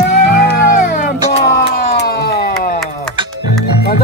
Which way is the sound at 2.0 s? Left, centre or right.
Left.